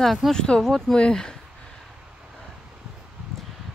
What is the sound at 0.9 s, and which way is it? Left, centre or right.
Speech, centre.